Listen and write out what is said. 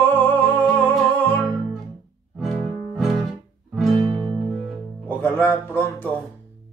Ojalá pronto.